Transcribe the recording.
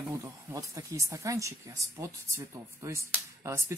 Буду вот в такие стаканчики с-под цветов. То есть